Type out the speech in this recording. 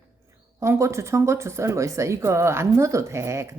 홍고추, 청고추 썰고 있어. 이거 안 넣어도 돼.